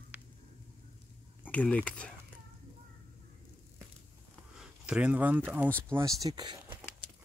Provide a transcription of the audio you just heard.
Gelegt. Trennwand aus Plastik.